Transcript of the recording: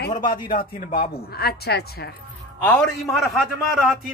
ढोरबाजी रहथिन बाबू। अच्छा अच्छा। और इम्हर हजमा रहथिन।